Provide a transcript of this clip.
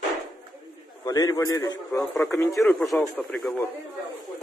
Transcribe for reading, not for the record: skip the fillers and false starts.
Валерий Валерьевич, прокомментируй, пожалуйста, приговор.